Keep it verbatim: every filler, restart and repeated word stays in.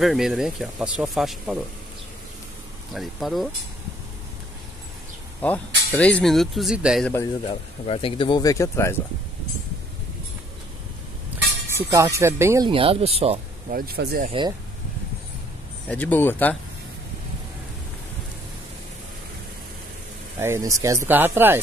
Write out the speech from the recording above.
Vermelha bem aqui, ó. Passou a faixa, parou. Ali, parou. Ó, três minutos e dez a baliza dela. Agora tem que devolver aqui atrás, ó. Se o carro estiver bem alinhado, pessoal, na hora de fazer a ré, é de boa, tá? Aí, não esquece do carro atrás.